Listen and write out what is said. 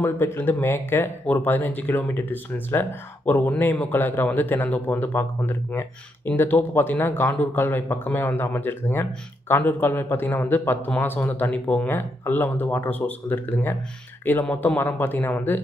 உடுமல்பேட்டிலேருந்து மேற்க ஒரு 15 கிலோமீட்டர் டிஸ்டன்ஸில் ஒரு 1.75 ஏக்கரா வந்து தென்னந்தோப்பு வந்து பார்க்க வந்திருக்குங்க. இந்த தோப்பு பார்த்திங்கன்னா காண்டூர் கால்வாய் பக்கமே வந்து அமைஞ்சிருக்குதுங்க. காண்டூர் கால்வாய் பார்த்திங்கன்னா வந்து 10 மாதம் வந்து தண்ணி போகுங்க. நல்லா வந்து வாட்டர் சோர்ஸ் வந்து இருக்குதுங்க. இதில் மொத்தம் மரம் பார்த்திங்கன்னா வந்து